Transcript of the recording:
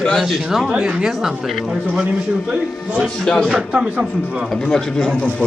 No, nie znam tego. Ale co, walimy się tutaj? Ściany. Tak, tam są dwa. A wy macie dużą tą.